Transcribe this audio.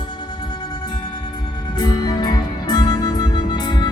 (no speech)